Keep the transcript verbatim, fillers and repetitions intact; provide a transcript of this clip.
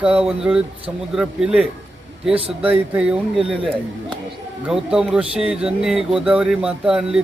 वंजोळीत समुद्र पिले, ते सुद्धा इथे येऊन गेलेले आहे. गौतम ऋषी ज्यांनी ही गोदावरी माता आणली.